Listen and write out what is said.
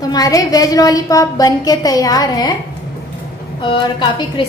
तो हमारे veg lollipop बन के तैयार हैं और काफ़ी।